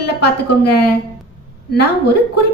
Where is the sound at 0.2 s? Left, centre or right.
Left.